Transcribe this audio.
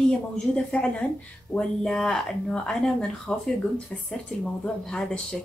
هي موجودة فعلا ولا أنه أنا من خوفي قمت فسرت الموضوع بهذا الشكل؟